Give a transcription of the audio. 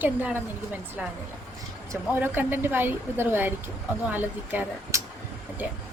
എന്താണെന്ന് എനിക്ക് മനസ്സിലാകുന്നില്ല. ചുമ്മാ ഓരോ കണ്ടൻറ്റ് വാരി വിതറുമായിരിക്കും, ഒന്നും ആലോചിക്കാതെ. മറ്റേ.